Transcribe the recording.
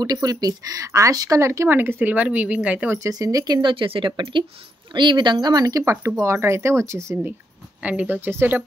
Beautiful piece. Ash కలర్కి మనకి silver weaving అయితే వచ్చేసింది. కింద వచ్చేసేటప్పటికి ఈ విధంగా మనకి పట్టు బార్డర్ అయితే వచ్చేసింది. అండ్ ఇది వచ్చేసేటప్పటికి.